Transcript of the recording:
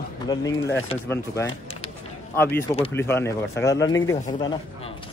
Learning licence बन चुका है, अब इसको कोई पुलिस वाला नहीं पकड़ सकता। लर्निंग दिखा सकता ना।